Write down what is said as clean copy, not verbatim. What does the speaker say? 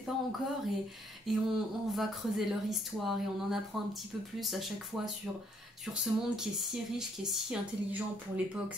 Pas encore et on va creuser leur histoire et on en apprend un petit peu plus à chaque fois sur ce monde qui est si riche, qui est si intelligent pour l'époque.